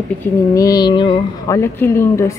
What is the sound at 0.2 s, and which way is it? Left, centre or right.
Speech, centre.